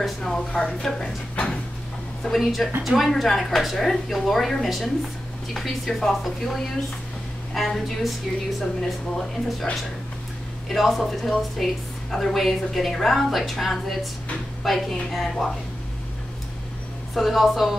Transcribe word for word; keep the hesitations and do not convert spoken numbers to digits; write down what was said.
Personal carbon footprint. So when you jo- join Regina CarShare, you'll lower your emissions, decrease your fossil fuel use, and reduce your use of municipal infrastructure. It also facilitates other ways of getting around, like transit, biking, and walking. So there's also